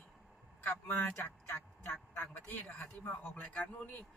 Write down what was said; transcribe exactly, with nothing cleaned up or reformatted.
กลับมาจากจากจากต่างประเทศอะค่ะที่มาออกรายการนู่นนี่